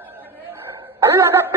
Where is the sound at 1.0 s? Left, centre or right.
Right.